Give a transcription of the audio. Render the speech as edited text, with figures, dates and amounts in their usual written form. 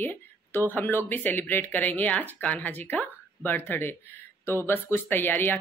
तो हम लोग भी सेलिब्रेट करेंगे आज कान्हा जी का बर्थडे। तो बस कुछ तैयारियां।